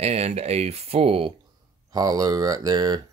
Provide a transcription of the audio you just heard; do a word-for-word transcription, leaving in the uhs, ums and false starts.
And a full holo right there.